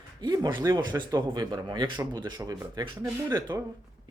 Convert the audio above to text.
І, можливо, щось з того виберемо, якщо буде що вибрати. Якщо не буде, то.